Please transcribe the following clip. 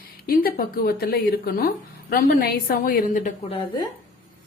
இந்த பக்குவத்துல இருக்கணும். ரொம்ப நைஸாவும் இருந்துடக்கூடாது.